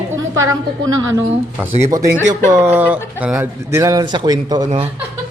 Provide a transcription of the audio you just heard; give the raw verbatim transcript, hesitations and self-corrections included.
Kuko mo parang kuko ng ano. Ah, sige po, thank you po. Tara, di na lang sa kwento, no?